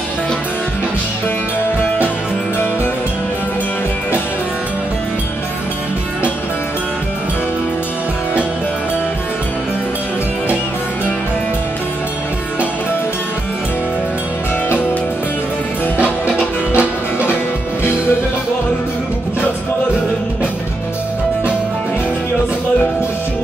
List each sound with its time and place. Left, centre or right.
16.0 s music: right